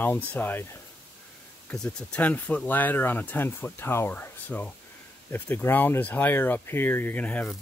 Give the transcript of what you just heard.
Downside, because it's a 10-foot ladder on a 10-foot tower. So if the ground is higher up here, you're going to have a